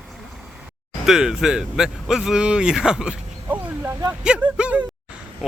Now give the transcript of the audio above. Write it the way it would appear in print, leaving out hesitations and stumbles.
둘, 셋, 넷. 원숭이 나무. 올라가. 야후!